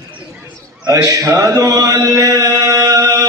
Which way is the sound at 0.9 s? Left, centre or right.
Right.